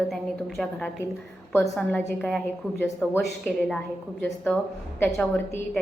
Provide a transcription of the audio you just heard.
त्यांनी तुमच्या घरातील पर्सनला जे काय आहे खूप जास्त वश केलेलं आहे, खूप जास्त त्याच्यावरती.